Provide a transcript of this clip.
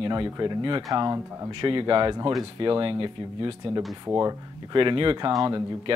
You know, you create a new account. I'm sure you guys know this feeling if you've used Tinder before. You create a new account and you get